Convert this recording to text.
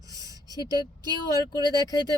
সেটা কেউ আর করে দেখাইতে।